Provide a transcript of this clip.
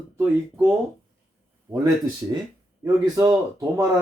뜻도 있고 원래 뜻이 여기서 도마라는.